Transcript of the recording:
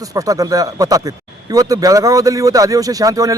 ಸ್ಪಷ್ಟ ಗೊತ್ತಾಗ್ತೈತಿ. ಇವತ್ತು ಬೆಳಗಾವದಲ್ಲಿ ಇವತ್ತು ಅಧಿವೇಶನ ಶಾಂತಿವನ.